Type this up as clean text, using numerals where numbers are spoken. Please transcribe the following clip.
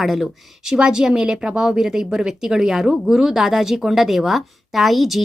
ಮಾಡಲು. ಶಿವಾಜಿಯ ಮೇಲೆ ಪ್ರಭಾವ ಬೀರಿದ ಇಬ್ಬರು ವ್ಯಕ್ತಿಗಳು ಯಾರು? ಗುರು ದಾದಾಜಿ ಕೊಂಡದೇವ, ತಾಯಿ.